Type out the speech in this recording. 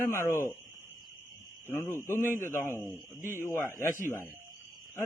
မှာတော့ ကျွန်တော်တို့ 3 သိန်း 1 သောင်းကို အပြည့်အဝရရှိပါတယ်။